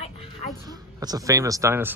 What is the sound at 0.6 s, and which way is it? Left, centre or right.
Speech, centre.